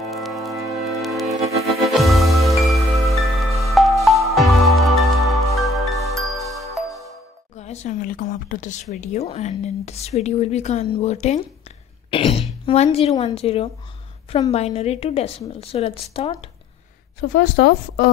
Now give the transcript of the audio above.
Guys, and welcome up to this video, and in this video we'll be converting 1010 from binary to decimal. So let's start. So first off,